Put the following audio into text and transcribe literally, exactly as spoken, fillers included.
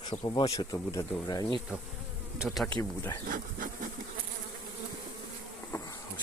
Що побачу, то буде добре, а ні, то, то так і буде.